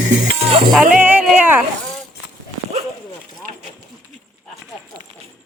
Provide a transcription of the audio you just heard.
Hallelujah.